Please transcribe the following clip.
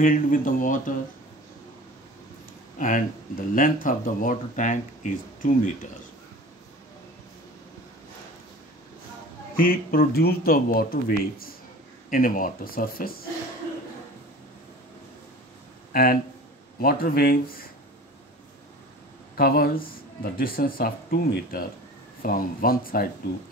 Filled with the water, and the length of the water tank is 2 meters. He produced the water waves in a water surface, and water waves covers the distance of 2 meters from one side to